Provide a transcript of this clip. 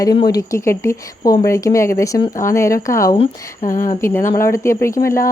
ഒരുക്കി കെട്ടി പോകുമ്പോഴേക്കും ഏകദേശം ആ നേരമൊക്കെ ആവും. പിന്നെ നമ്മളവിടെ എത്തിയപ്പോഴേക്കും.